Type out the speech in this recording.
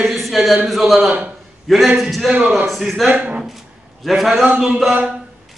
Meclis üyelerimiz olarak, yöneticiler olarak sizler referandumda